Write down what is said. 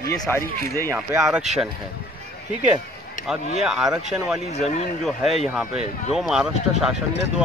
ये सारी चीज़ें यहाँ पे आरक्षण है, ठीक है। अब ये आरक्षण वाली ज़मीन जो है यहाँ पे, जो महाराष्ट्र शासन ने।